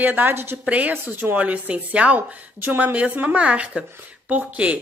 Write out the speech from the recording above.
Variedade de preços de um óleo essencial de uma mesma marca. Porque